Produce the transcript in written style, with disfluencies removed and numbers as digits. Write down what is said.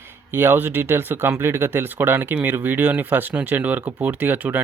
ఈ house details కంప్లీట్గా తెలుసుకోవడానికి మీరు వీడియోని ఫస్ట్ నుంచి ఎండ్ వరకు పూర్తిగా చూడండి.